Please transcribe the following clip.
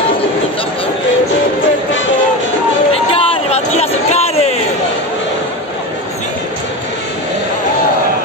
¡Encare, Matías, encare!